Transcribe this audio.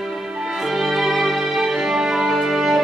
(no speech)